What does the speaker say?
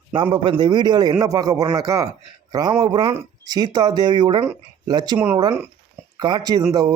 நாம் இப்போ இந்த வீடியோவில் என்ன பார்க்க போகிறோம்னாக்கா, ராமபிரான் சீதா தேவியுடன் லட்சுமணனுடன் காட்சி தந்த.